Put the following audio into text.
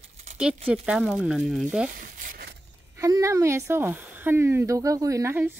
깨째 따먹는데 한 나무에서 한 노가구이나 한.